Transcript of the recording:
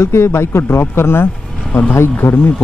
के बाइक को ड्रॉप करना है। और भाई गर्मी।